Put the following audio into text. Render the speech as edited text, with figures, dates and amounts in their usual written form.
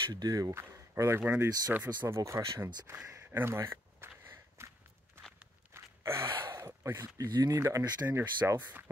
Should do, or like one of these surface level questions. And I'm like, you need to understand yourself.